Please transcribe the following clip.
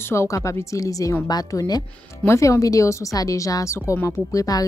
Swa ou kapab itilize yon batonè. Mwen fè yon videyo sou sa deja, sou kòman pou prepare.